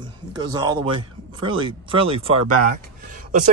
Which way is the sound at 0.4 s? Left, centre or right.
Centre.